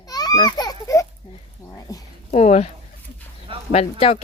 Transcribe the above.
นะ โอ้ บัดเจ้า